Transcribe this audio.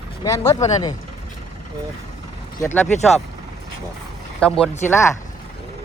แม่นเบิดปะนั่นนี่ เขตรับผิดชอบ ตำบลศิลา